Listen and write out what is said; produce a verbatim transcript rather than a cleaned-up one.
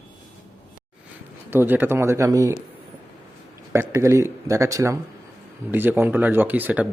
তো যেটা তোমাদেরকে আমি প্র্যাকটিক্যালি দেখাচ্ছিলাম, DJ controller jockey set.